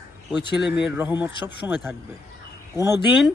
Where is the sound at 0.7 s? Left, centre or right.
Centre.